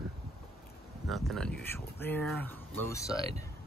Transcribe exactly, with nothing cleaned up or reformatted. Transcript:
Nothing unusual there. Low side.